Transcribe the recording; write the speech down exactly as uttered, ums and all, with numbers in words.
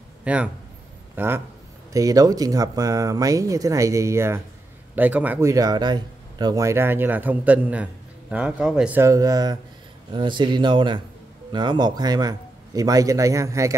Thấy không? Đó. Thì đối với trường hợp mà máy như thế này thì đây có mã quy rờ đây, rồi ngoài ra như là thông tin nè, đó có về sơ uh, Sirino nè, nó một hai mà email trên đây ha, hai k.